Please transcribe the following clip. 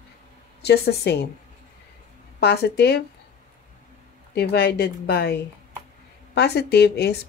Just the same. Positive divided by positive is